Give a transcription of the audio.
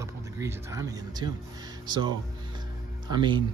Couple degrees of timing in the tune. So, I mean,